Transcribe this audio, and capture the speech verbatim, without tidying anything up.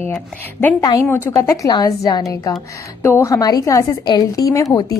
है। Then time हो चुका था क्लास जाने का, तो हमारी classes L T में होती।